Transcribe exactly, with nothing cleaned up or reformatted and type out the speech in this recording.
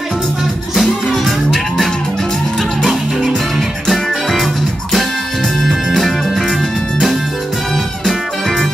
Пахне шума.